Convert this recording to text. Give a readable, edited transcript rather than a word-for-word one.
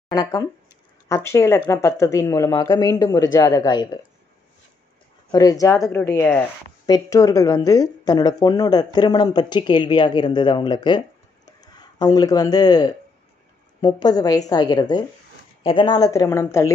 வணக்கம். அக்ஷய லக்ன பத்ததியின் மூலமாக மீண்டும் ஒரு ஜாதக ஆய்வு. ஒரு ஜாதகருடைய பெற்றோர்கள் தன்னோட பொண்ணோட திருமணம் பற்றி கேள்வியாக இருந்தது. அவங்களுக்கு 30 வயசாகிறது. எதனால் திருமணம் தள்ளி